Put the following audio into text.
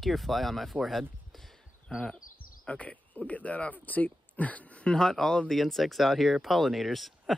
Deerfly on my forehead. Okay, we'll get that off. See, not all of the insects out here are pollinators.